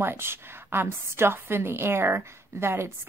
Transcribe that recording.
Much stuff in the air that it's